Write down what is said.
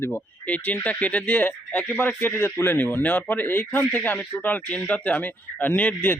দিব। এই টিনটা কেটে দিয়ে একেবারে কেটে দিয়ে তুলে নিব। নেওয়ার পরে এইখান থেকে আমি টোটাল টিনটাতে আমি নেট দিয়ে।